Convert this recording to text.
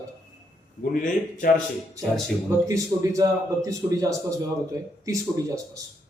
गुणिले 400. 400 गुणिले. 32 कोटीच्या आसपास व्यवहार होतोय, 30 कोटीच्या आसपास.